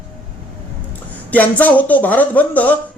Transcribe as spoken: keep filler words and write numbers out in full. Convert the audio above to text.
त्यांचा होतो भारत बंद.